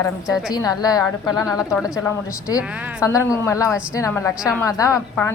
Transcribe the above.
ஆரம்பிச்சாச்சு. நல்லா அடுப்பெல்லாம் நல்லா தொடச்செல்லாம் முடிச்சுட்டு சந்தன குங்குமம் எல்லாம் வச்சுட்டு நம்ம லக்ஷாமா தான்.